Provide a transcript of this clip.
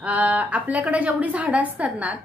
आपल्याकडे जेवढी झाडं असतात ना.